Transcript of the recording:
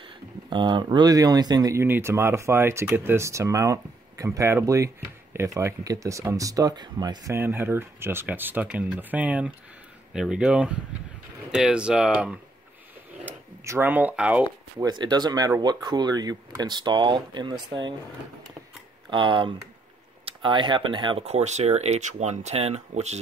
Really the only thing that you need to modify to get this to mount compatibly, if I can get this unstuck, my fan header just got stuck in the fan, there we go, is Dremel out with, it doesn't matter what cooler you install in this thing. I happen to have a Corsair H110, which is